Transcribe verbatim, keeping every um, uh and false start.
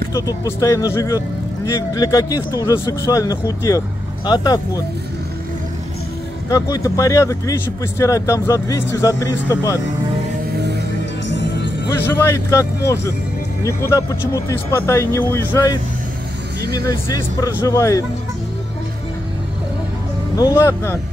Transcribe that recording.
Кто тут постоянно живет, не для каких-то уже сексуальных утех, а так вот. Какой-то порядок, вещи постирать там за двести, за триста бат. Выживает как может. Никуда почему-то из Паттайи не уезжает. Именно здесь проживает. Ну ладно.